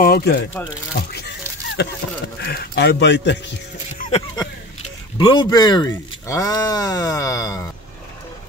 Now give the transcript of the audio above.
Okay. Color, you know? Okay. All right, buddy, thank you. Blueberry. Ah.